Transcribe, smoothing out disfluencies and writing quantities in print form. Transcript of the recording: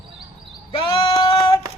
Guard.